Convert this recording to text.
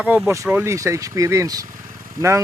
Ako, Boss Rolly, sa experience ng